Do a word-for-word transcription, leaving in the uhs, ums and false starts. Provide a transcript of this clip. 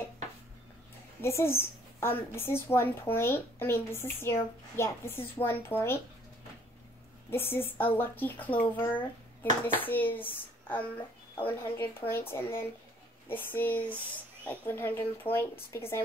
This is, um, this is one point. I mean, this is zero. Yeah, this is one point. This is a lucky clover. Then this is, um, one hundred points, and then this is like one hundred points because I